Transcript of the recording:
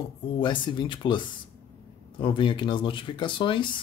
o S20 Plus. Então eu venho aqui nas notificações.